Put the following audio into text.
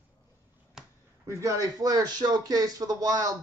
We've got a Flair Showcase for the Wild,